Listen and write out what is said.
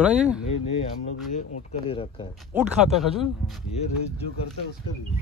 ना ये? नहीं नहीं, हम लोग ये ऊँट का लिए रखा है। ऊँट खाता है खजूर? ये रेस जो करता है उसका लिए।